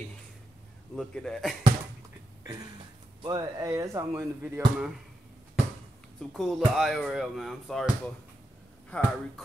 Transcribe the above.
Look at that. But hey, that's how I'm in the video, man. Some cool little IRL, man. I'm sorry for how I record.